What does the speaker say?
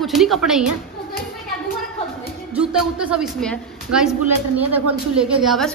कुछ नहीं, कपड़े ही हैं, जूते वूते सब इसमें है। गाइस बुलेट नहीं है, देखो अंशु लेके गया हुआ।